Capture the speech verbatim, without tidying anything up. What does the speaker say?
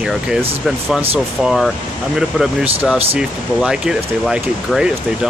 Here, okay, this has been fun so far. I'm gonna put up new stuff, see if people like it. If they like it, great. If they don't,